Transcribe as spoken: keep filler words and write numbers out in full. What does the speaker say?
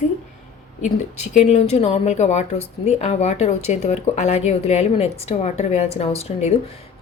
ఇందు చికెన్లోంచి నార్మల్గా వాటర్ వస్తుంది. ఆ వాటర్ వచ్చేంత వరకు అలాగే వదిలేయాలి. మనం ఎక్స్ట్రా వాటర్ వేయాల్సిన అవసరం లేదు.